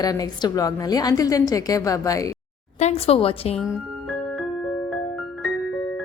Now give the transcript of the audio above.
Next ವ್ಲಾಗ್ನಲ್ಲಿ. Until then, take care, bye. Thanks for watching.